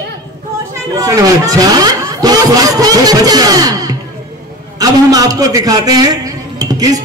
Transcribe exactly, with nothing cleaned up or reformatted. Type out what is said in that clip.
पोषण हो अच्छा तो स्वस्थ हो बच्चा। अब हम आपको दिखाते हैं किस।